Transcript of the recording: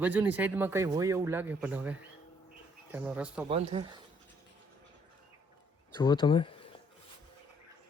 બાજુની સાઈડમાં કંઈ હોય એવું લાગે, પણ હવે ત્યાંનો રસ્તો બંધ છે. જુઓ તમે.